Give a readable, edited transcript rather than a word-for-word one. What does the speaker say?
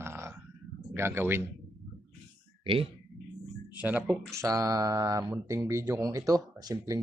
Gagawin. Okay? Sana po sa munting video kong ito, simpleng